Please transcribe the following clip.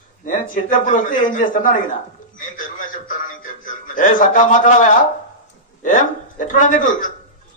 నేను చిరుతపులు వస్తే ఏం చేస్తాను అడిగినా. నేను తెలుగులో చెప్తాను, నేను తెలుగులో. ఏ సక్కా మాట్లాడవా? ఏం ఎట్లున్నా నీకు?